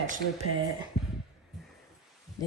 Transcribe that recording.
Bachelor pad.